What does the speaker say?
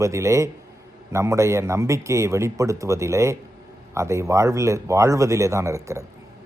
நம்முடைய நம்பிக்கையை வெளிப்படுத்துவதிலே, அதை வாழ்வதிலே தான் இருக்கிறது.